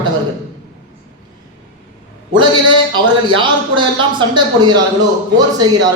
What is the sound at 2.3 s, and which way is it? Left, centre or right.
A man's voice, centre.